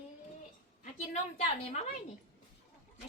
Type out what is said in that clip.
มากินนมเจ้านี่มาไว้นี่